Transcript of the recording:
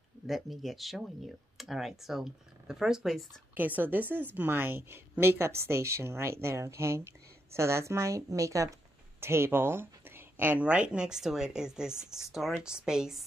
Let me get showing you. All right, so the first place, okay, so this is my makeup station right there, okay? So that's my makeup table, and right next to it is this storage space.